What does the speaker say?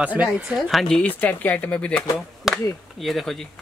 में। हाँ जी, इस टाइप की आइटम में भी देख लो जी। ये देखो जी।